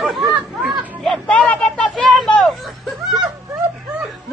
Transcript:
¿Y Estela qué está haciendo?